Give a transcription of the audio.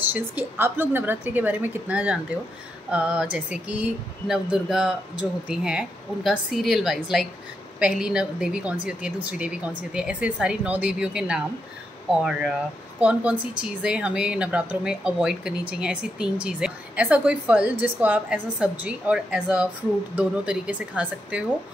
कि आप लोग नवरात्रि के बारे में कितना जानते हो। जैसे कि नवदुर्गा जो होती हैं उनका serial wise, like पहली देवी कौन सी होती है, दूसरी देवी कौन सी होती है, ऐसे सारी 9 देवियों के नाम और कौन कौन सी चीज़ें हमें नवरात्रों में अवॉइड करनी चाहिए, ऐसी 3 चीज़ें। ऐसा कोई फल जिसको आप एज अ सब्जी और as a fruit दोनों तरीके से खा सकते हो।